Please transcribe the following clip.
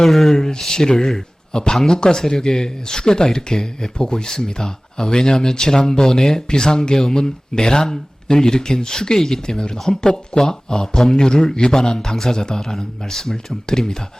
씨를 반국가 세력의 수괴다 이렇게 보고 있습니다. 왜냐하면 지난번에 비상계엄은 내란을 일으킨 수괴이기 때문에 헌법과 법률을 위반한 당사자다라는 말씀을 좀 드립니다.